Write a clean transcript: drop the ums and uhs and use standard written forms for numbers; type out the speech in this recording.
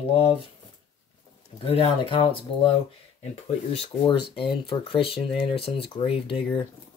Love. Go down in the comments below and put your scores in for Christian Andersen's Gravedigger.